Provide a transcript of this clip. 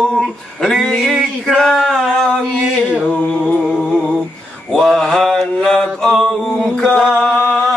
Likrang iyu wahanak om ka.